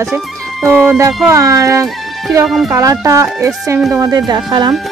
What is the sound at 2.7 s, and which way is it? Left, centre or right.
Speech, right.